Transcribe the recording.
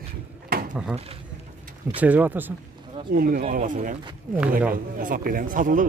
Aha. Necha deyapsan? 10 million arabasi bilan. 10 million. Yasab beramiz. Sotildi.